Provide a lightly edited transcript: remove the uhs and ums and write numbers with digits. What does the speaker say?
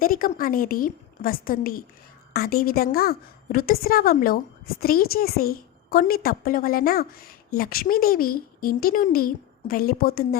పేదరికం అనేది వస్తుంది. అదేవిధంగా ఋతుస్రావంలో స్త్రీ చేసే కొన్ని తప్పుల వలన లక్ష్మీదేవి ఇంటి నుండి వెళ్ళిపోతుంది.